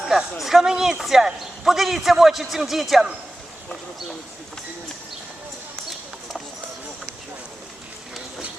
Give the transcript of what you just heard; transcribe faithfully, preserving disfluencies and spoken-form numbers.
Схаменіться, подивіться в очі цим дітям.